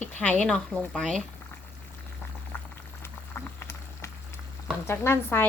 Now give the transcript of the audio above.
ริกไทยเนาะ ลงไป หลังจากนั้นใส่